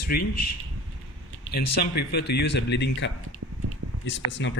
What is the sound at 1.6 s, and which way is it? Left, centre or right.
Speech, left.